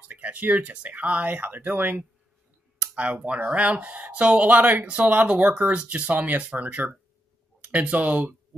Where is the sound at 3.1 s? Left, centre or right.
Right.